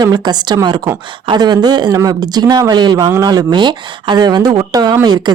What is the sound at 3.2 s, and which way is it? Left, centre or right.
Speech, right.